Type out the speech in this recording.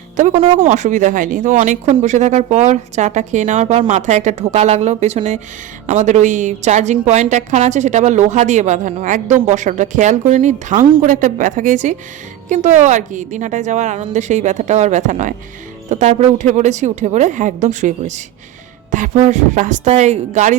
তবে কোনো রকম অসুবিধা হয়নি। তো অনেকক্ষণ বসে থাকার পর চাটা খেয়ে নেওয়ার পর মাথায় একটা ঢোকা লাগলো। পেছনে আমাদের ওই চার্জিং পয়েন্ট একখানা আছে, সেটা আবার লোহা দিয়ে বাঁধানো, একদম বসাটা খেয়াল করে নি, ধাং করে একটা ব্যথা খেয়েছি। কিন্তু আর কি, দিনহাটায় যাওয়ার আনন্দে সেই ব্যথাটাও আর ব্যথা নয়। তো তারপরে উঠে পড়েছি, উঠে পড়ে একদম শুয়ে পড়েছি। তারপর রাস্তায় গাড়ি।